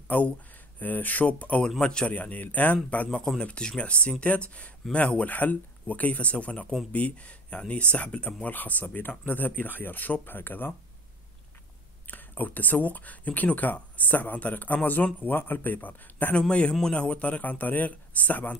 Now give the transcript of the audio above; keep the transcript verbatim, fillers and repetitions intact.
أو shop أو المتجر. يعني الآن بعد ما قمنا بتجميع السنتات، ما هو الحل وكيف سوف نقوم ب يعني سحب الأموال الخاصة بنا؟ نذهب إلى خيار shop هكذا أو التسوق. يمكنك السحب عن طريق أمازون والباي بال. نحن ما يهمنا هو الطريق عن طريق السحب عن.